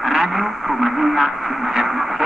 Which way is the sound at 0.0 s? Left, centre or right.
Centre.